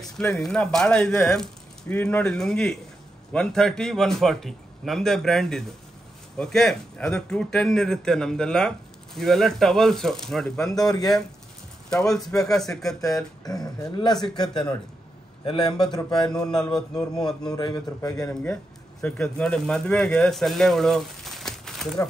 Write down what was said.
Explain ಇನ್ನೂ ಭಾಳ ಇದೆ. ಈ ನೋಡಿ ಲುಂಗಿ 130, 140 ನಮ್ಮದೇ ಬ್ರ್ಯಾಂಡ್ ಇದು. ಓಕೆ, ಅದು 210 ಇರುತ್ತೆ ನಮ್ಮದೆಲ್ಲ. ಇವೆಲ್ಲ ಟವಲ್ಸು ನೋಡಿ, ಬಂದವ್ರಿಗೆ ಟವಲ್ಸ್ ಬೇಕಾ ಸಿಕ್ಕತ್ತೆ, ಎಲ್ಲ ಸಿಕ್ಕತ್ತೆ ನೋಡಿ. ಎಲ್ಲ 80 ರೂಪಾಯಿ, 140, 130, 150 ರೂಪಾಯಿಗೆ ನಿಮಗೆ ಸಿಕ್ಕತ್ತೆ ನೋಡಿ. ಮದುವೆಗೆ ಸಲ್ಲೆಗಳು.